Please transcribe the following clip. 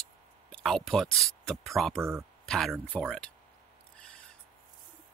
outputs the proper pattern for it.